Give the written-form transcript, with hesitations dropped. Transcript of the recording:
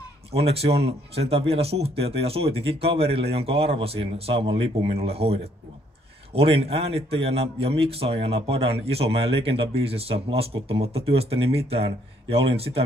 Onneksi on sentään vielä suhteita ja soitinkin kaverille, jonka arvasin saavan lipun minulle hoidettua. Olin äänittäjänä ja miksaajana Padan Isomäen legendabiisissä laskuttamatta työstäni mitään ja olin sitä.